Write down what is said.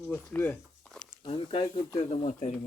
बसलोय. आम्ही काय करतोय आता म्हातारी?